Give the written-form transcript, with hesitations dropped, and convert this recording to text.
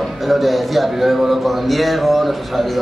Es lo que te decía, primero voló con Diego, nos ha salido.